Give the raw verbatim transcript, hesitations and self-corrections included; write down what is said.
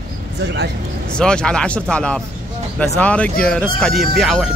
زوج بعشرة. زوج على عشرة آلاف. بزارق رزق قديم، بيعه وحده.